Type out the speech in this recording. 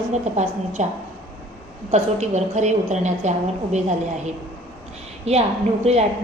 तपासणीच्या कसोटीवर खरे उतरण्याचे आव्हान उभे झाले आहे. या नोकरी.